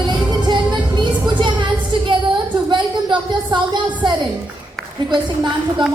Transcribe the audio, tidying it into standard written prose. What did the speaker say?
Ladies and gentlemen, please put your hands together to welcome Dr. Soumya Sarin. Requesting ma'am to come.